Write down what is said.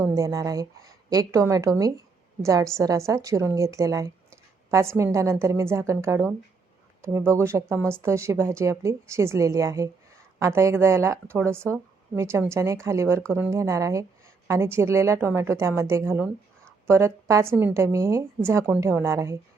देणार आहे. एक टोमॅटो मी जाडसर असा चिरून घेतलेला आहे. 5 मिनिटानंतर मी झाकण काढून तुम्ही बघू शकता, मस्त अशी भाजी आपली शिजलेली आहे. आता एकदा याला थोडंसं मी चमच्याने खालीवर करून घेणार आहे आणि चिरलेला टोमॅटो त्यामध्ये घालून परत 5 मिनटं मी हे झाकून ठेवणार आहे.